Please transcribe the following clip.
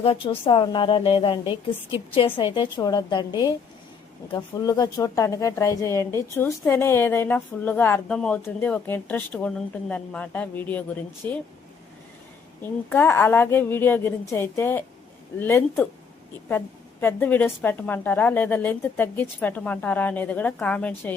చూస్తూ ఉన్నారా లేదండి, స్కిప్ చేసి అయితే చూడొద్దండి. ఇంకా ఫుల్గా చూడటానికే ట్రై చేయండి. చూస్తేనే ఏదైనా ఫుల్గా అర్థమవుతుంది, ఒక ఇంట్రెస్ట్ కూడా ఉంటుందన్నమాట వీడియో గురించి. ఇంకా అలాగే వీడియో గురించి అయితే లెంత్ పెద్ద వీడియోస్ పెట్టమంటారా లేదా లెంత్ తగ్గించి పెట్టమంటారా అనేది కూడా కామెంట్ చేయండి.